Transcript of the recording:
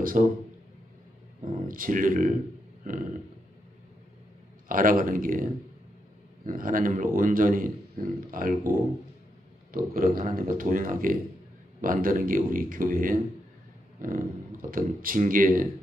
그래서 진리를 알아가는 게 하나님을 온전히 알고 또 그런 하나님과 동행하게 만드는 게 우리 교회의 어떤 징계.